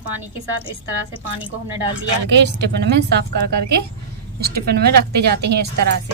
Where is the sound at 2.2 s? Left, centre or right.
Right.